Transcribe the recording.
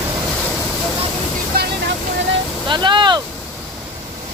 Tolong.